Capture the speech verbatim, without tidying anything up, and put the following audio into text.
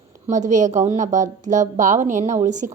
ಮದುವೆಯ ಗೌನ್ನ ಭಾವನೆಯನ್ನು ಉಳಿಸಿಕೊಂಡು.